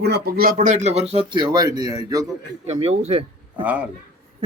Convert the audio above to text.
ના પગલા પડે એટલે વરસાદથી હવાય નહીં આવી ગયો તો. કેમ એવું છે? હા.